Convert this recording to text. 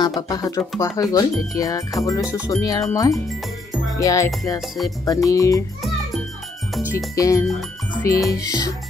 পাপাহঁতৰ খোৱা হৈ গ'ল, এতিয়া খাব লৈছোঁ চনী আৰু মই। এয়া এইফালে আছে পনীৰ, চিকেন, ফিছ।